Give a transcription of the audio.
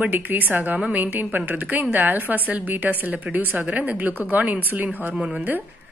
Degrees ஆகாமல் maintain பண்ணுறதுக்கு இந்த ஆல்ஃபா செல், பீட்டா செல்ல ப்ரொடியூஸ் ஆகிற இந்த glucagon, insulin hormone வந்து.